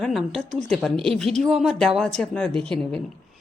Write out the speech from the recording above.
নামটা তুলতে পারেন। এই ভিডিও আমার দেওয়া আছে, আপনারা দেখে নেবেন।